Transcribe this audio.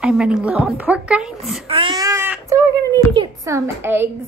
I'm running low on pork rinds. So we're gonna need to get some eggs.